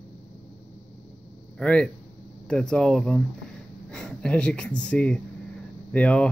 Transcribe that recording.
Alright, that's all of them. As you can see, they all